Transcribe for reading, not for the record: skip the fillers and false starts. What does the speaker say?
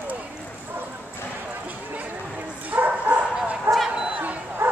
No, I can.